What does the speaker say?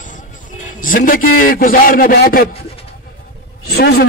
زندگی گزارنہٕ باپتھ سوٗزُن۔